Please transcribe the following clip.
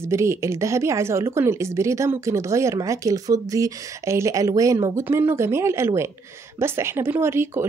السبراي الذهبي. عايزه أقول لكم ان الاسبري ده ممكن يتغير معاكي الفضي لالوان، موجود منه جميع الألوان، بس إحنا بنوريكم.